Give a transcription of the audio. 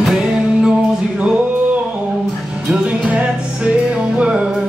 Man knows it all, doesn't have to say a word.